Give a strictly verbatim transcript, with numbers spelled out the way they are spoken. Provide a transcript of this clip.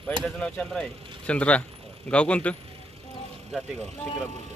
बैलाचं नाव चंद्र आहे. चंद्रा. गाव कोणतं? जातेगाव, शिक्रापूर.